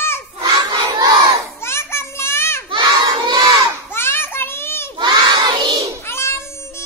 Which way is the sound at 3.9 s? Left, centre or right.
Left.